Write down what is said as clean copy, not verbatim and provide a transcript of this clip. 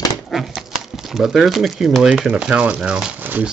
But there is an accumulation of talent now, at least.